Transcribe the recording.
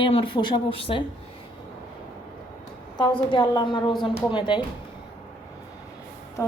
আমার ফোসা পড়ছে, তাও যদি আল্লাহ আমার ওজন কমে দেয়। তো।